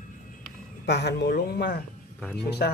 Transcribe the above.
Bahan mulung mah Bahan susah.